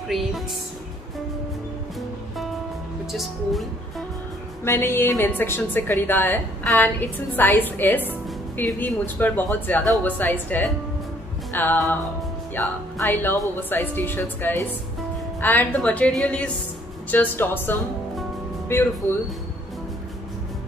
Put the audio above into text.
Prints, which is cool. मैंने ये main section से खरीदा है and it's in size S, फिर भी मुझ पर बहुत ज़्यादा ओवरसाइज्ड है। Yeah, I love oversized t-shirts guys, and the material is just awesome, beautiful.